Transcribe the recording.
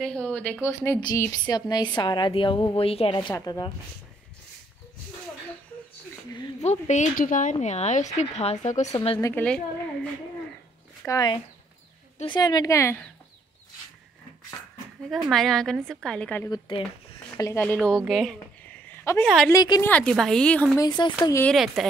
हो देखो, उसने जीप से अपना इशारा दिया, वो वही कहना चाहता था। वो बेजुबान है यार, उसकी भाषा को समझने के लिए। कहाँ है दूसरा हेलमेट, कहाँ है? देखो हमारे यहाँ का ना सब काले काले कुत्ते हैं, काले काले लोग हैं। अबे यार लेके नहीं आती भाई, हमेशा इसका ये रहता है।